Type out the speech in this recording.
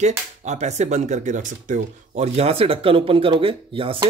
के आप ऐसे बंद करके रख सकते हो। और यहाँ से ढक्कन ओपन करोगे, यहाँ से।